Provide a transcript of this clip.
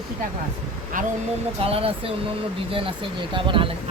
টাকা আছে। আরও অন্য অন্য কালার আছে, অন্য অন্য ডিজাইন আছে, যে এটা আবার।